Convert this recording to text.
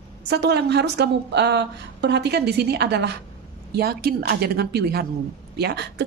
Satu hal yang harus kamu perhatikan di sini adalah yakin aja dengan pilihanmu, ya.